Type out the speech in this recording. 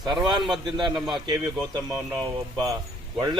ಸರ್ವಾನುಮತದಿಂದ ನಮ್ಮ KV Gautam ಅನ್ನೋ ಒಬ್ಬ ಒಳ್ಳೆ.